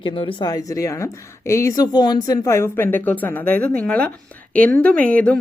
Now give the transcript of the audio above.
ഒരു സാഹചര്യമാണ്. Ace of Wands and Five of Pentacles ആണ്. അതായത് നിങ്ങൾ എന്തും ഏതും.